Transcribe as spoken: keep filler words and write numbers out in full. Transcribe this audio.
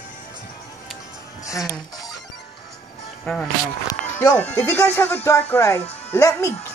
Hmm. I don't know. Yo, if you guys have a Darkrai, let me.